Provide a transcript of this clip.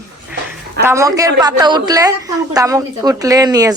তামাকের পাতা উঠলে, তামাক উঠলে নিয়ে।